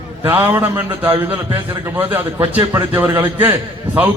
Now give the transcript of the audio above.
திராவிடம் என்று இதில் பேசியிருக்கும் போது அது கொச்சைப்படுத்தியவர்களுக்கு.